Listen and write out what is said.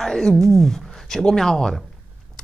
Chegou minha hora.